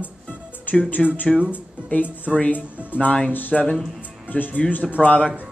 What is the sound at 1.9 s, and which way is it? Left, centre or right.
Speech, left.